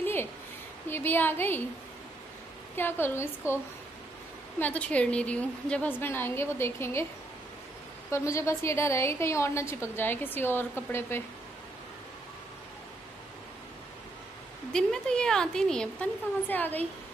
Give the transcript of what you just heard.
लिए ये भी आ गई। क्या करूँ इसको, मैं तो छेड़ नहीं रही हूँ, जब हस्बैंड आएंगे वो देखेंगे। पर मुझे बस ये डर है कि कहीं और ना चिपक जाए किसी और कपड़े पे। दिन में तो ये आती नहीं है, पता नहीं कहाँ से आ गई।